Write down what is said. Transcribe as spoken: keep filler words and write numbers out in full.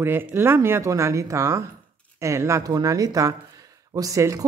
La mia tonalità è la tonalità, ossia il